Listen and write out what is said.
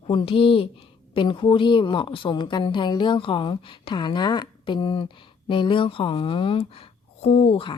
คุณที่เป็นคู่ที่เหมาะสมกันในเรื่องของฐานะเป็นในเรื่องของ คู่ค่ะ